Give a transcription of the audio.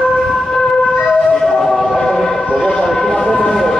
ご乗車できませんので。